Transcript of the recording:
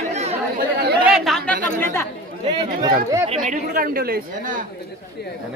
Medal कुठं काढून ठेवलेस?